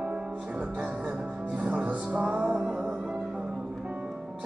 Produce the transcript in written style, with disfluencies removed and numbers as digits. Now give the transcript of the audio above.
She looked at him, he felt a spark.